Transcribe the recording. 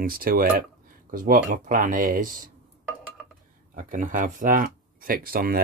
To it, because what my plan is, I can have that fixed on there.